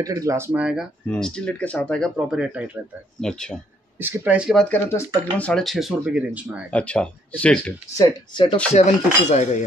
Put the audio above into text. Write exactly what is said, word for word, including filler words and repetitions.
Glass में आएगा, steel lid के साथ आएगा, proper air tight रहता है। अच्छा। इसके प्राइस की बात करें तो तकरीबन साढ़े छः सौ रुपये की रेंज में आएगा। अच्छा, set set set of seven pieces आएगा ये।